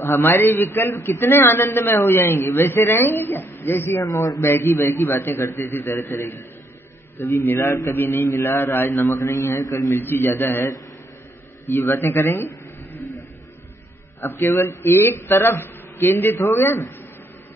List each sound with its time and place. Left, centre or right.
0.0 s a woman's voice: left
4.0 s a man's voice: left
4.4 s a man's voice: left
7.4 s a man's voice: left
7.9 s a woman's voice: left
8.9 s a man's voice: left
9.9 s a woman's voice: left
14.2 s a woman's voice: left